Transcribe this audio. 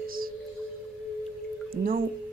No.